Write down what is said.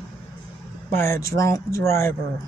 by a drunk driver.